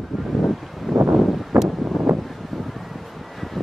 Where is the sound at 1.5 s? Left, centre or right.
Right.